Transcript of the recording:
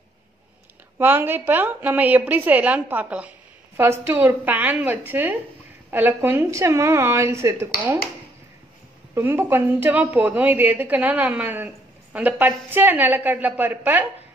வாங்க இப்போ நம்ம எப்படி செய்யலான்னு பார்க்கலாம். ஃபஸ்ட்டு ஒரு பேன் வச்சு அதில் கொஞ்சமாக ஆயில் சேர்த்துக்குவோம். ரொம்ப கொஞ்சமாக போதும். இது எதுக்குன்னா நம்ம அந்த பச்சை நிலக்கடலை பருப்பை